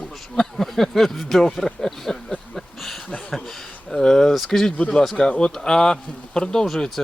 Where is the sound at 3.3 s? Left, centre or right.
Centre.